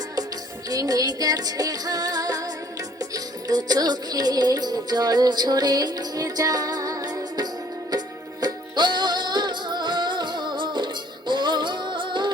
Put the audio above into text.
ভেঙে গেছে হায়, দু চোখে জল ঝরে যায়। ও। ও।